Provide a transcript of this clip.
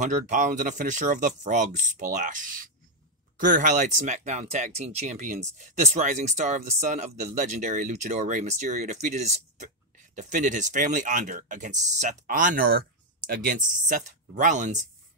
200 pounds and a finisher of the Frog Splash. Career highlights: SmackDown Tag Team Champions. This rising star of the son of the legendary luchador Rey Mysterio defended his family honor against Seth Rollins.